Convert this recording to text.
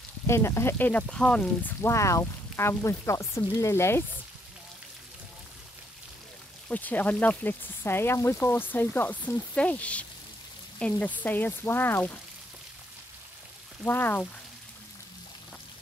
In a pond, wow. And we've got some lilies, which are lovely to see, and we've also got some fish in the sea as well. Wow.